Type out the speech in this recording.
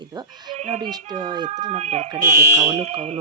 ಇದು ನೋಡಿ, ಇಷ್ಟು ಎತ್ತರನಾಗಿ ಬೆಳ್ಕೊಂಡಿದೆ ಕವಲು ಕವಲು.